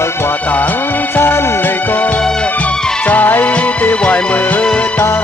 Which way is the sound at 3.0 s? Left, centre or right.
Left.